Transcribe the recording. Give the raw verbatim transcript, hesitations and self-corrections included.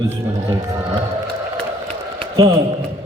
해주시면 감사하겠습니다. 자.